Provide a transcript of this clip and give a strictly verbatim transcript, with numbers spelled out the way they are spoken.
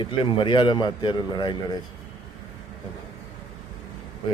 એટલે મર્યાદામાં અત્યારે લડાઈ લડે છે.